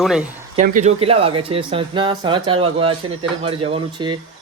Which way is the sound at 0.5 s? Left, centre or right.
Right.